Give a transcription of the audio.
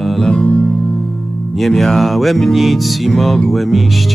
la. Nie miałem nic i mogłem iść.